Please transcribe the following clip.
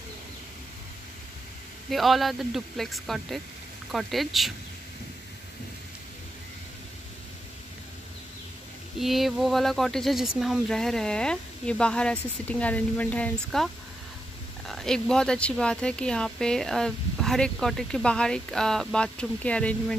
They all are the duplex cottage. ये वो वाला कॉटेज है जिसमें हम रह रहे हैं। ये बाहर ऐसे सिटिंग अरेंजमेंट है इसका। एक बहुत अच्छी बात है कि यहाँ पे हर एक कॉटेज के बाहर एक बाथरूम के अरेंजमेंट।